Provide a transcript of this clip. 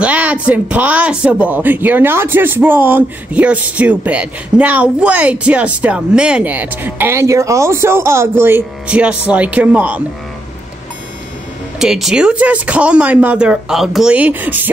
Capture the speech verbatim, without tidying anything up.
That's impossible. You're not just wrong, you're stupid. Now wait just a minute. And you're also ugly, just like your mom. Did you just call my mother ugly?